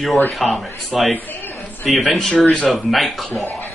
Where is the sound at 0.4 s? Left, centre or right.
Centre.